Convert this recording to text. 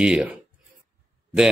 Here. Then